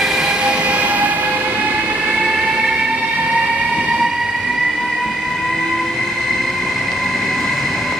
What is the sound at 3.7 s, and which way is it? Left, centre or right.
Train, centre.